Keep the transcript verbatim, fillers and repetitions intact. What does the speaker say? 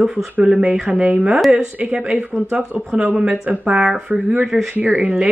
Heel veel spullen mee gaan nemen. Dus ik heb even contact opgenomen met een paar verhuurders hier in